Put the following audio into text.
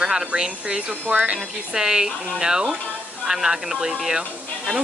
Ever had a brain freeze before? And if you say no, I'm not gonna believe you. I don't.